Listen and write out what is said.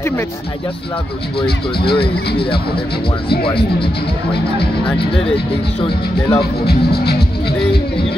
Teammates. I just love those boys because they always be there for everyone who wants to make it a point. And today they showed their love for me. Today they